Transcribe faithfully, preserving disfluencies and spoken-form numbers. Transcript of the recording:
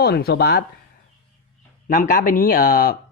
หนึ่ง soul blast นำการ์ดใบนี้เอ่อ